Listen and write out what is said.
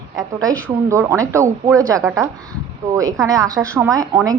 এতটাই সুন্দর, অনেকটা উপরে জায়গাটা। তো এখানে আসার সময় অনেক।